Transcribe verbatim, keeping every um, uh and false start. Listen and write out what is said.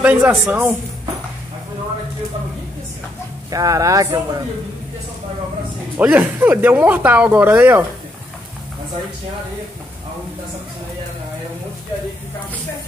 Modernização. Caraca, mano. Olha, deu um mortal agora, aí, ó. Mas aí tinha areia, pô. Aonde tá essa piscina aí era, era um monte de areia que ficava bem perto.